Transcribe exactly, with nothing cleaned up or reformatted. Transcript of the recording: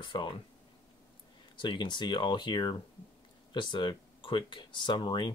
Phone. So you can see all here, just a quick summary.